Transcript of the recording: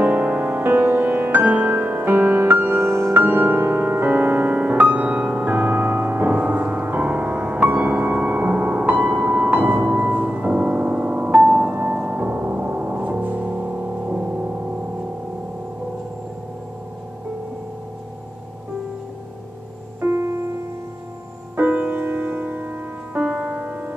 (no speech)